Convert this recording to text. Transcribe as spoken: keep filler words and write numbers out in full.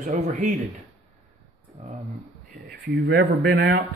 Overheated. Um, if you've ever been out